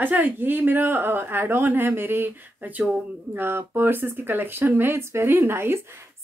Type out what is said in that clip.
अच्छा, ये मेरा एड ऑन है मेरे जो पर्सेस के कलेक्शन में। It's very nice.